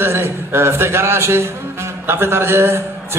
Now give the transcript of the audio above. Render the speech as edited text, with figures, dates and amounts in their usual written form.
Tehdy v té garáži na petardě.